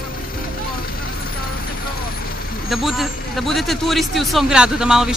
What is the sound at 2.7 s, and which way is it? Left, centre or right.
Speech, centre.